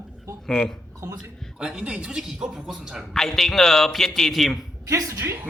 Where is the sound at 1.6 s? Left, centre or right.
Centre.